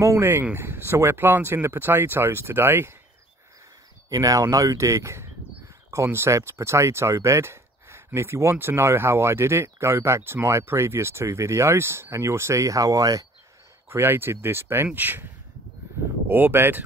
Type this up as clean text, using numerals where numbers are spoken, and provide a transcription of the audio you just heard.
Morning. So we're planting the potatoes today in our NoDig concept potato bed. And if you want to know how I did it, go back to my previous two videos and you'll see how I created this bench or bed.